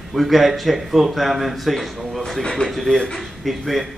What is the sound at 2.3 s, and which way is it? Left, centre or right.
Speech, centre.